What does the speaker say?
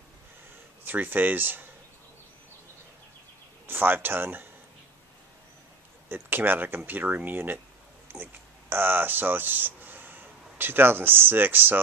Three-phase, 5-ton. It came out of a computer room unit. So it's 2006, so.